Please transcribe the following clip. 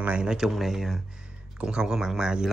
Này nói chung này cũng không có mặn mà gì lắm.